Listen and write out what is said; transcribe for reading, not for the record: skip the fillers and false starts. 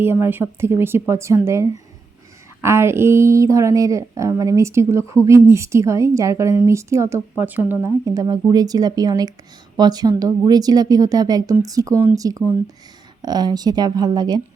আমার সব থেকে বেশি পছন্দের। আর এই ধরনের মানে মিষ্টিগুলো খুবই মিষ্টি হয়, যার কারণে মিষ্টি অত পছন্দ না, কিন্তু আমার গুড়ের জিলাপি অনেক পছন্দ। গুড়ের জিলাপি হতে হবে একদম চিকন চিকন, সেটা ভাল লাগে।